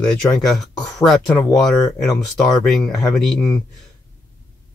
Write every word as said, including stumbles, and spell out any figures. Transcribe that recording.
I drank a crap ton of water and I'm starving. I haven't eaten.